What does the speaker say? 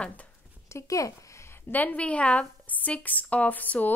ठीक है। Then we have Six of Swords.